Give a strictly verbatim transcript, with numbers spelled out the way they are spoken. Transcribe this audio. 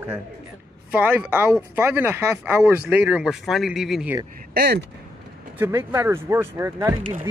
Okay. Five hour, five and a half hours later, and we're finally leaving here. And to make matters worse, we're not even.